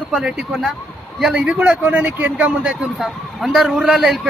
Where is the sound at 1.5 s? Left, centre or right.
Centre.